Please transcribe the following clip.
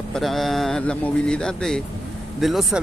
Para la movilidad de los